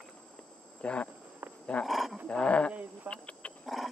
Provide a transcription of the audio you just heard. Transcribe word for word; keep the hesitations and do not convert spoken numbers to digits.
Dạ, dạ, dạ.